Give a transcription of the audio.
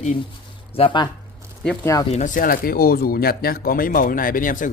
In Japan. Tiếp theo thì nó sẽ là cái ô dù Nhật nhá, có mấy màu như này bên em sẽ.